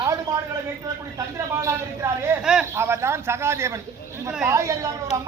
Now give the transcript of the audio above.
ஆடு மாடுகளை மேய்த்து வரக்கூடிய தந்திரபாலனாக இருக்கிறாரே, அவர் தான் சகாதேவன். உங்க தாய் அருகாமல் ஒரு அம்மா.